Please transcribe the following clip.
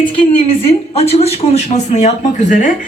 Etkinliğimizin açılış konuşmasını yapmak üzere.